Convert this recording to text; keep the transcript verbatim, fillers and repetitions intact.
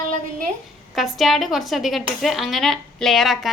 എന്നുള്ളതിൽ കസ്റ്റാർഡ് കുറച്ചധികം ഇട്ടിട്ട് അങ്ങനെ ലെയർ ആക്കാൻ.